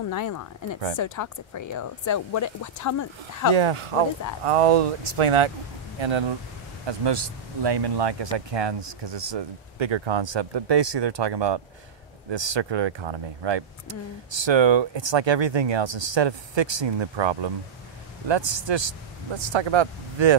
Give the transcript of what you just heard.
Nylon, and it's so toxic for you. So tell me, what is that? I'll explain that in as most layman-like as I can, because it's a bigger concept. But basically, they're talking about this circular economy, right? So it's like everything else. Instead of fixing the problem, let's talk about this.